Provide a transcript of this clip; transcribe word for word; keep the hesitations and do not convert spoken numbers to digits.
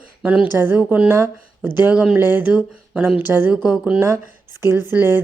మనం చదువుకున్న ఉద్యోగం లేదు, మనం చదువుకోకున్నా స్కిల్స్ లేదు.